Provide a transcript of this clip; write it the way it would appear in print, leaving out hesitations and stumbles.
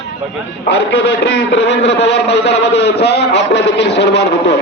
RK battery Ravindra Pawar मैदानामध्ये यायचा, आपला देखील सन्मान होतोय.